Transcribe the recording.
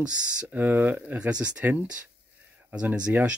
Resistent, also eine sehr